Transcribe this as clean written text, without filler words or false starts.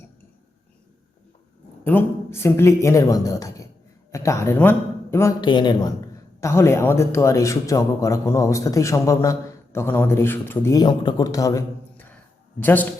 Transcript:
এবং simply N এর মান দেওয়া থাকে, একটা আর এর মান এবং একটা এন এর মান। তাহলে আমাদের তো আর এই সূত্রে অঙ্ক করা কোনো অবস্থাতেই সম্ভব না, তখন আমাদের এই সূত্র দিয়েই অঙ্কটা করতে হবে। জাস্ট।